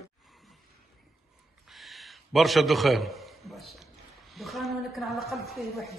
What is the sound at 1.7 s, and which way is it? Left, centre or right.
A man's voice, centre.